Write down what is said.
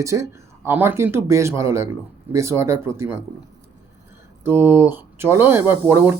আমার কিন্তু বেশ ভালো লাগলো বেসোহাটার প্রতিমাগুলো। তো চলো এবার পরবর্তী।